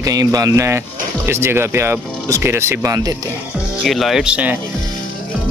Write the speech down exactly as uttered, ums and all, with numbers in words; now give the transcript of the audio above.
कहीं बांधना है, इस जगह पे आप उसकी रस्सी बांध देते हैं। ये लाइट्स हैं।